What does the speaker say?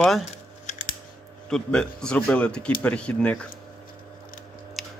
Тут ми зробили такий перехідник.